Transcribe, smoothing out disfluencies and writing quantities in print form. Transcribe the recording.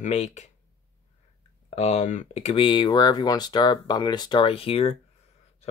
Make. It could be wherever you want to start, but I'm going to start right here. So